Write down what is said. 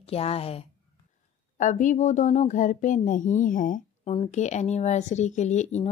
क्या है। अभी वो दोनों घर पे नहीं हैं, उनके एनिवर्सरी के लिए।